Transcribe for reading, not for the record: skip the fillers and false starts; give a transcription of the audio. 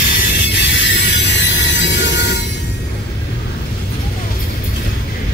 (no speech)